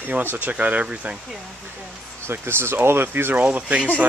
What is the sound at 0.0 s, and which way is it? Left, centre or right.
Speech, right.